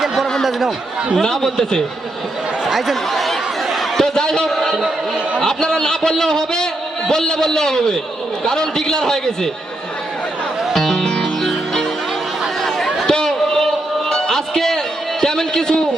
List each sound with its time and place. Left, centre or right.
1.2 s a man's voice: centre
2.6 s chatter: centre
2.9 s a sound: centre
4.0 s a man's voice: centre
4.6 s a man's voice: centre
5.4 s a man's voice: centre
10.8 s music: centre
15.2 s a man's voice: centre